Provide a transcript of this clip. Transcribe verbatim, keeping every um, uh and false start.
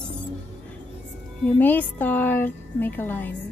You may start, make a line.